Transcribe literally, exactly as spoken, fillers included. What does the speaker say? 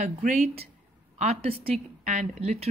A great artistic and literary.